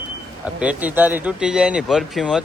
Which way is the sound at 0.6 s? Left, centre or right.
Centre.